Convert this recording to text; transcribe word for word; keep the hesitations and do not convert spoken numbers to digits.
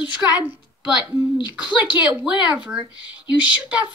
Subscribe button, you click it, whatever. You shoot that.